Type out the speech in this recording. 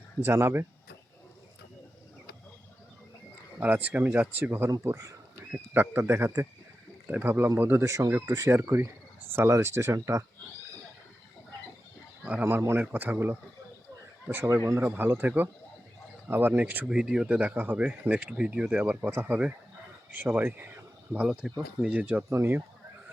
জানাবে। আর আজকে আমি যাচ্ছি বহরমপুর ডাক্তার দেখাতে, তাই ভাবলাম বন্ধুদের সঙ্গে একটু শেয়ার করি সালার স্টেশনটা আর আমার মনের কথাগুলো। তো সবাই বন্ধুরা ভালো থেকো, আবার নেক্সট ভিডিওতে দেখা হবে, নেক্সট ভিডিওতে আবার কথা হবে। সবাই ভালো থেকো, নিজের যত্ন নিও।